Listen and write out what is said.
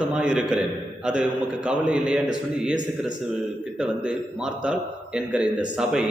இருக்கிறேன், அது உமக்கு கவலை இல்லையா என்று சொல்லி இயேசு கிறிஸ்து கிட்ட வந்து மார்த்தாள் என்கிற இந்த சபை.